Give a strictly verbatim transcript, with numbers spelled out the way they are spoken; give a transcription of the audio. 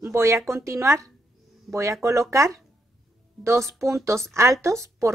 Voy a continuar, voy a colocar dos puntos altos por